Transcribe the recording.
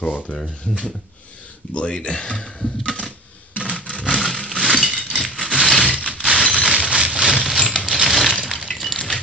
Call it there. Blade.